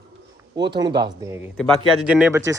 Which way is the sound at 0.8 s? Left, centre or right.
Centre.